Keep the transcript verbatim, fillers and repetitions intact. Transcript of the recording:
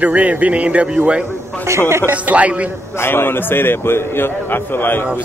Reinvented N W A. Slightly. I ain't want to say that, but yeah, I feel like we